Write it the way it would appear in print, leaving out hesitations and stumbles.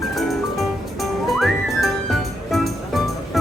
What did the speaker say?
(no speech)